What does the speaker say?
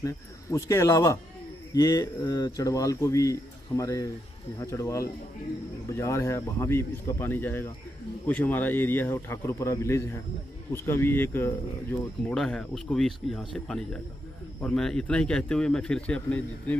उसके अलावा ये चड़वाल को भी, हमारे यहाँ चड़वाल बाज़ार है, वहाँ भी इसका पानी जाएगा। कुछ हमारा एरिया है वो ठाकुरपुरा विलेज है, उसका भी एक जो एक मोड़ा है उसको भी यहाँ से पानी जाएगा। और मैं इतना ही कहते हुए मैं फिर से अपने जितने।